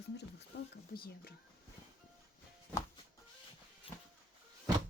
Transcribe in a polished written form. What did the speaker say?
Розмір двохспалка або євро.